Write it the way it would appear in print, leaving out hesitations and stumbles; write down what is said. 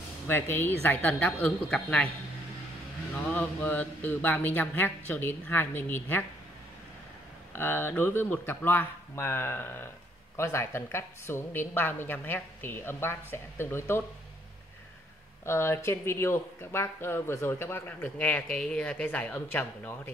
Về cái giải tần đáp ứng của cặp này, nó từ 35 Hz cho đến 20.000 Hz. Đối với một cặp loa mà có giải tần cắt xuống đến 35 Hz thì âm bass sẽ tương đối tốt. Trên video các bác vừa rồi các bác đã được nghe cái giải âm trầm của nó thì.